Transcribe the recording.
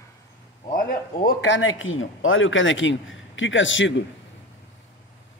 Olha o canequinho, olha o canequinho. Que castigo.